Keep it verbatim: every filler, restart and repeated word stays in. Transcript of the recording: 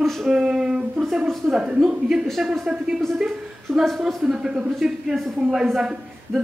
Про, е, про це хочу сказати. Ну, є, ще хочу сказати такий позитив, що в нас в Хороскові, наприклад, працює підприємство «Фомлайн Захід», де